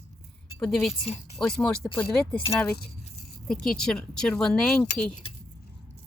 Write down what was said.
Подивіться, ось можете подивитись, навіть такий червоненький.